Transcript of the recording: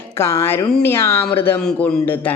കാരുണ്യാമൃതം കൊണ്ട്.